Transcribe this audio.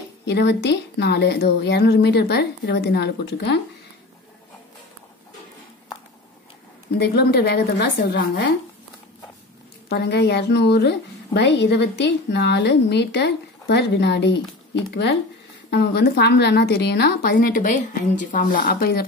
24. இதோ 200 metre per 24 போட்டிருக்கேன். இந்த கிலோமீட்டர் வேகத்தில் தான் செல்றாங்க. பாருங்க, 200 by 24 metre per வினாடி ஈக்குவல் நமக்கு வந்து ஃபார்முலானா தெரியும்னா 18/5 ஃபார்முலா. அப்போ இதை